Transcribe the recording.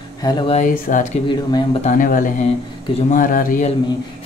hello guys, आज के video में हम बताने वाले हैं कि जो हमारा Realme